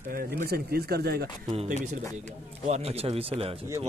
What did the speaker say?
Limit से increase कर जाएगा तो ये विसल बजेगी। वार्निंग। अच्छा, विसल है, अच्छा।